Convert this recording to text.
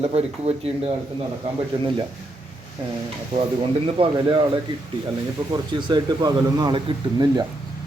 പരിക്ക് പറ്റിയിട്ടുണ്ട്, ആൾക്ക് നടക്കാൻ പറ്റുന്നില്ല. അപ്പോൾ അതുകൊണ്ട് ഇന്ന് പകലെ ആളെ കിട്ടി. അല്ലെങ്കിൽ ഇപ്പോൾ കുറച്ച് ദിവസമായിട്ട് പകലൊന്നും ആളെ കിട്ടുന്നില്ല.